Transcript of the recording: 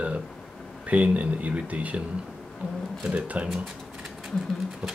The pain and the irritation at that time.